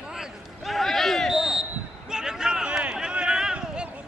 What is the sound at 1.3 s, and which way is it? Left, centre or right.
Basketball bounce, centre.